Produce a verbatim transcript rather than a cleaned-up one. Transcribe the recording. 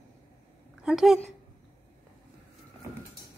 I'll do it.